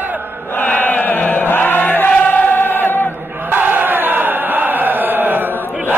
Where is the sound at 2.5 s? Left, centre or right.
Left.